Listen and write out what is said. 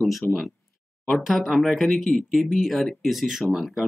কোণ সমান। অর্থাৎ আমরা এখানে কি এবি আর এসি সমান, কারণ।